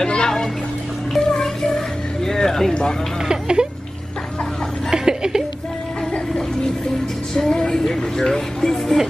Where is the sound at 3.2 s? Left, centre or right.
Centre.